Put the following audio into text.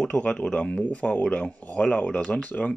Motorrad oder Mofa oder Roller oder sonst irgend.